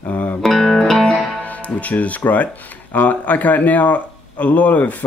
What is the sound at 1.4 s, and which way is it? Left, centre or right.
Speech, left.